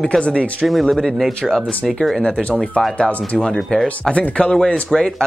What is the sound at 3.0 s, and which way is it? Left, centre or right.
Speech, left.